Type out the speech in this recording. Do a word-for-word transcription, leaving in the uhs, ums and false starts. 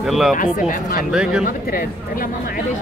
يلا بوبو فتحن باجل. ما بترد الا ماما عبي.